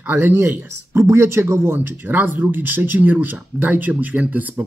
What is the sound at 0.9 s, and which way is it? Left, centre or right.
Speech, right.